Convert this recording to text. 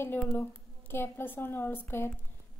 അല്ലേ ഉള്ളൂ? K plus one whole square.